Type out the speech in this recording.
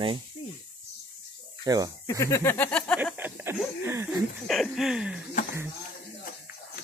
ไหน ใช่ป่ะ